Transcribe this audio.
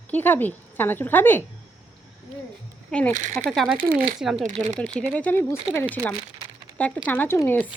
কী খাবি? চানাচুর খাবি? এনে একটা চানাচুর নিয়ে এসেছিলাম তোর জন্য, তোর খিদে পেয়েছে আমি বুঝতে পেরেছিলাম, তা একটা চানাচুর নিয়ে এসেছি।